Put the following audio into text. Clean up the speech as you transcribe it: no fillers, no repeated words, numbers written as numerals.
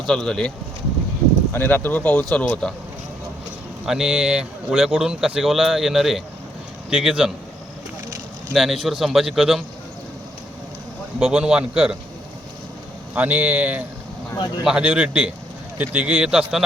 चालू झाली आणि रात्रभर पाऊस चालू होता आणि उळ्याकडून कासेगावला येणारे तिघेजण ज्ञानेश्वर संभाजी कदम, बबन वानकर आणि महादेव रेड्डी हे तिघे येत असताना.